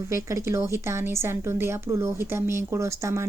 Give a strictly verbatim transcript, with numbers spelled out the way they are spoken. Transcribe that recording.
నువ్వెక్కడికి లోహిత అనేసి అంటుంది. అప్పుడు లోహిత మేము కూడా వస్తామా.